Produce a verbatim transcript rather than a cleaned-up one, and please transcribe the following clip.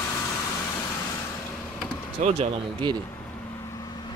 Told y'all I'm gonna get it.